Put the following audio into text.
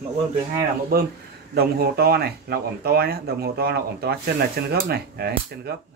Mẫu bơm thứ hai là mẫu bơm đồng hồ to này, lọc ẩm to nhé, đồng hồ to lọc ẩm to, chân là chân gấp này, đấy, chân gấp.